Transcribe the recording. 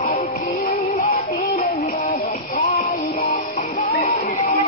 Alisin natin ang mga.